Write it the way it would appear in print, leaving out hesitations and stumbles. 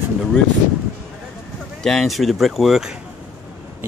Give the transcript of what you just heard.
From the roof down through the brickwork.